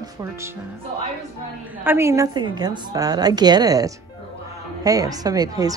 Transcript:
Unfortunate. So I was running. I mean, nothing against that. I get it. Hey, if somebody pays